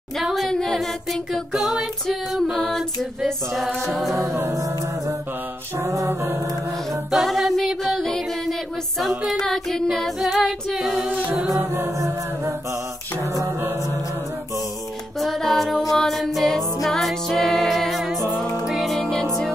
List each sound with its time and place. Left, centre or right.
0.2 s female singing: centre
2.5 s a capella: centre
4.2 s music: right
7.1 s music: centre
9.3 s a capella: centre
13.2 s mantra: right
15.1 s music: centre